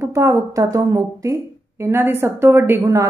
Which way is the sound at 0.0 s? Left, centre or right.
Right.